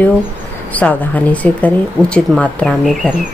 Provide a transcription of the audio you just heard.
प्रयोग सावधानी से करें, उचित मात्रा में करें।